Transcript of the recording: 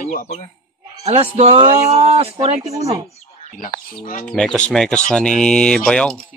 Alas 2:41. Mekos-mekos na ni Bayaw.